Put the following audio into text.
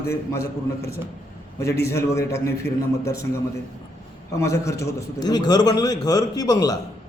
माझा पूर्ण खर्च, म्हणजे डिझेल वगैरे टाकणे, फिरणं मतदारसंघामध्ये, हा माझा खर्च होत असतो. तुम्ही घर बांधलं, घर की बंगला?